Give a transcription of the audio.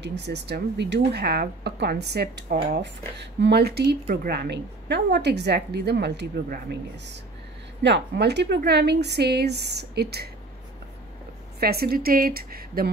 System, we do have a concept of multiprogramming. Now, what exactly the multiprogramming is? Now, multiprogramming says it facilitate the